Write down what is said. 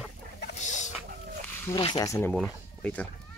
Nu vrea să iasă nebunul. Uite-l.